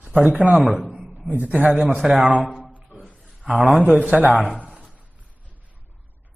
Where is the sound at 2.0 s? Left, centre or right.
Right.